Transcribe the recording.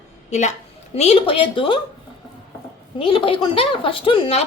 ఇలా నీళ్ళు పోయొద్దు, నీళ్ళు పోయకుండా ఫస్ట్.